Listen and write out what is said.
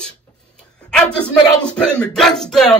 I just meant I was putting the guns down.